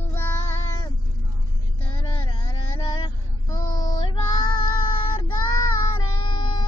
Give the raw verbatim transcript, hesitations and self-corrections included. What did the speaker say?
Oj Vardare.